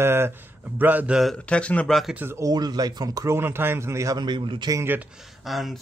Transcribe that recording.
The text in the brackets is old, like from Corona times, and they haven't been able to change it. And